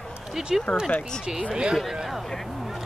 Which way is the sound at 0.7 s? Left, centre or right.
Centre.